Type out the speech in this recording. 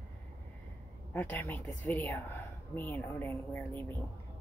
After I make this video, me and Odin, we're leaving.